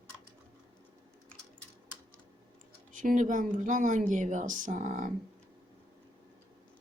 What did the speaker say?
Şimdi ben buradan hangi evi alsam?